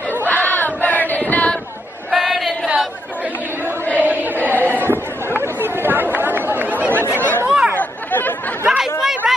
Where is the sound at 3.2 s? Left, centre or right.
Right.